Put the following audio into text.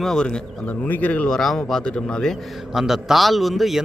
வருங்க. அந்த நுனிக்கருகள் வராமல் பார்த்துட்டோம்னாவே அந்த தாள் வந்து.